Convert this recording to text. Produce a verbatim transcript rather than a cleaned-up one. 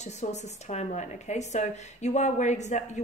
To Source's timeline, okay? So you are where exa- you